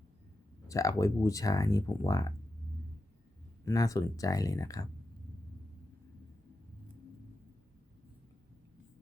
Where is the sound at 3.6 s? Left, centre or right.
Centre.